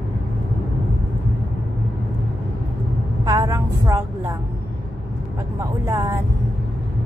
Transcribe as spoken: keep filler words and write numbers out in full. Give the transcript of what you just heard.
Parang frog lang. Pag maulan,